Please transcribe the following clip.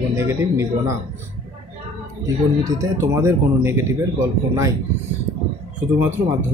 Negative নিব না। ত্রিকোণমিতিতে তোমাদের কোনো নেগেটিভের গল্প নাই, শুধুমাত্র মাধ্যমিক।